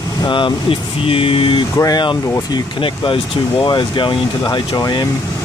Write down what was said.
If you ground or if you connect those two wires going into the HIM,